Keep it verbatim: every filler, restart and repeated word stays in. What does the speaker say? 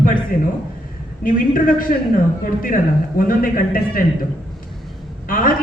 ಪಡಿಸೇನು ನೀವು ಇಂಟ್ರೊಡಕ್ಷನ್ ಕೊಡ್ತೀರಲ್ಲ ಒಂದೊಂದೇ ಕಂಟೆಸ್ಟೆಂಟ್. ಆಗ್ಲೇ.